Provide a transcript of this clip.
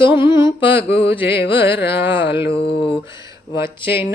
సొంపగు జవరాలు వచ్చెను.